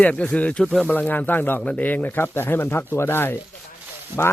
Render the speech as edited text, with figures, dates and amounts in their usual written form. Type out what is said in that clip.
ก็คือชุดเพิ่มพลังงานสร้างดอกนั่นเองนะครับ แต่ให้มันพักตัวได้